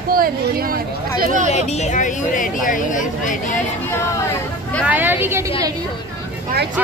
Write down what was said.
Are you ready? Are you ready? Are you guys ready? Why are we getting ready?